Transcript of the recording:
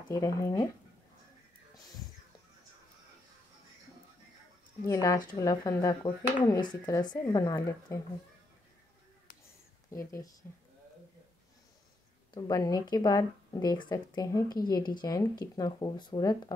रहेंगे। ये लास्ट वाला फंदा को फिर हम इसी तरह से बना लेते हैं। ये देखिए, तो बनने के बाद देख सकते हैं कि ये डिज़ाइन कितना खूबसूरत।